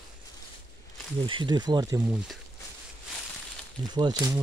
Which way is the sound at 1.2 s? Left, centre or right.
Right.